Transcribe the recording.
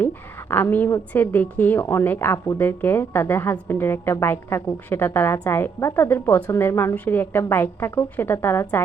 আমি হচ্ছে দেখি অনেক আপুদেরকে তাদের হাজব্যান্ডের একটা বাইক থাকুক সেটা তারা চায়, বা তাদের পছন্দের মানুষেরই একটা বাইক থাকুক সেটা তারা চায়।